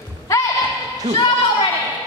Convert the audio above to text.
Hey! Shut up already!